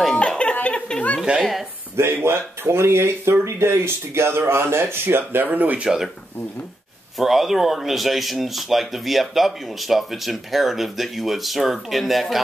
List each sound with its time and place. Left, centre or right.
0.1 s music: centre
0.7 s a sound: centre
1.3 s a sound: right
2.0 s speech: right
5.5 s speech: right
7.2 s speech: centre